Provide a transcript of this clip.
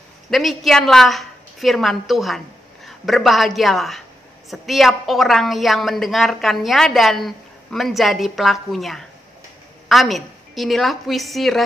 Demikianlah firman Tuhan. Berbahagialah setiap orang yang mendengarkannya dan menjadi pelakunya. Amin. Inilah puisi.